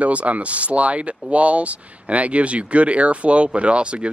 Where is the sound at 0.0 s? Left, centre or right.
Right.